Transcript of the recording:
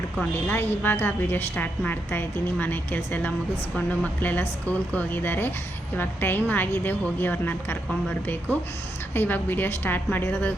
ಮಾಡ್ಕೊಂಡಿಲ್ಲ. ಇವಾಗ video start ಮಾಡ್ತಾ ಇದ್ದೀನಿ. ಮನೆ ಕೆಲಸ ಎಲ್ಲ ಮುಗಿಸ್ಕೊಂಡು ಮಕ್ಕಳೆಲ್ಲ ಸ್ಕೂಲ್ಗೆ ಹೋಗಿದ್ದಾರೆ. ಇವಾಗ ಟೈಮ್ ಆಗಿದೆ, ಹೋಗಿ ಅವ್ರನ್ನ ಕರ್ಕೊಂಬರ್ಬೇಕು. ಇವಾಗ ವಿಡಿಯೋ ಸ್ಟಾರ್ಟ್ ಮಾಡಿರೋದು.